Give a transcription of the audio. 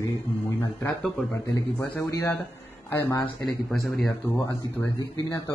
Muy maltrato por parte del equipo de seguridad. Además, el equipo de seguridad tuvo actitudes discriminatorias.